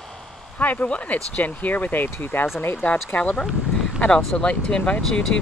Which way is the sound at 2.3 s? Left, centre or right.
Left.